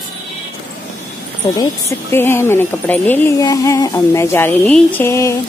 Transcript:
तो देख सकते हैं मैंने कपड़ा ले लिया है, अब मैं जा रही नीचे।